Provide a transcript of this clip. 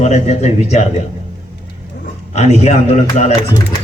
स्वराज्याचा विचार दिला आणि हे आंदोलन चालायला सुरू केलं.